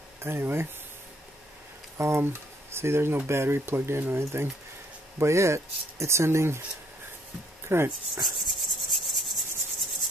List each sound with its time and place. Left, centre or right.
0.2 s speech: right
2.0 s speech: right
7.6 s speech: right
8.2 s rub: centre